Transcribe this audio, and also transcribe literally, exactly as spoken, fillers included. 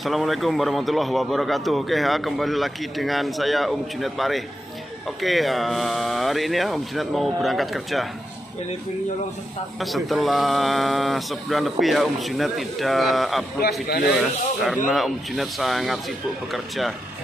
Assalamualaikum warahmatullahi wabarakatuh. Oke ya, kembali lagi dengan saya Om Junet Pare. Oke, hari ini ya Om Junet mau berangkat kerja. Setelah sebulan lebih ya Om Junet tidak upload video ya, karena Om Junet sangat sibuk bekerja.